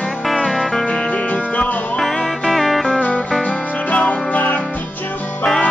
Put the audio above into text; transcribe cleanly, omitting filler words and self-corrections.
My baby's gone. So don't rock the jukebox.